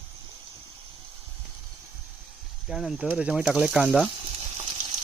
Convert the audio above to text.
त्यानंतर त्याच्यामध्ये टाकलं आहे कांदा.